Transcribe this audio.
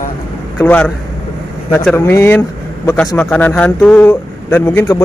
Keluar. Nah, cermin, bekas makanan hantu, dan mungkin.